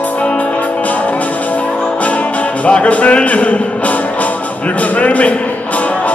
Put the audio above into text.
If I could be you, you could be me.